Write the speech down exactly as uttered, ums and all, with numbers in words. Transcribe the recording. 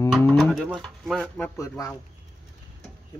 ม เดี๋ยวมามามาเปิดวาล์ว